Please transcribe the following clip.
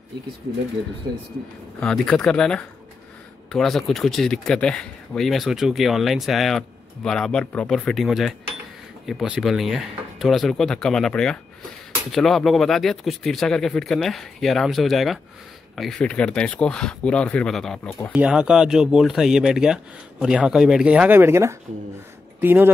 एक स्क्रू लग गया, दूसरा स्क्रू हाँ दिक्कत कर रहा है ना थोड़ा सा, कुछ कुछ चीज़ दिक्कत है। वही मैं सोचूँ कि ऑनलाइन से आया और बराबर प्रॉपर फिटिंग हो जाए, ये पॉसिबल नहीं है। थोड़ा सा रुको, धक्का मारना पड़ेगा। तो चलो आप लोगों को बता दिया, कुछ तिरछा करके फिट करना है, ये आराम से हो जाएगा। अभी फिट करते हैं इसको पूरा और फिर बताता हूँ आप लोग को। यहाँ का जो बोल्ट था ये बैठ गया और यहाँ का भी बैठ गया, यहाँ का भी बैठ गया ना, तीनों।